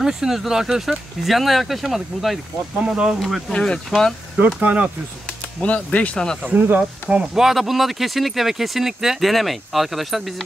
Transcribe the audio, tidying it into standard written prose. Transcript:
Görmüşsünüzdür arkadaşlar. Biz yanına yaklaşamadık, buradaydık. Patlama daha kuvvetli olacak. Evet, şu an 4 tane atıyorsun. Buna 5 tane atalım. Şunu da at. Tamam. Bu arada bunları kesinlikle ve kesinlikle denemeyin arkadaşlar. Bizim